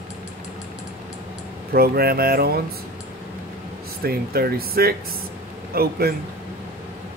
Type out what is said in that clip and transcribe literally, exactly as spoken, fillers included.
Program add-ons, Steam thirty-six, open.